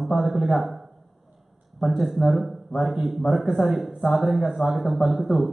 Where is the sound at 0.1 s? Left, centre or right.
Centre.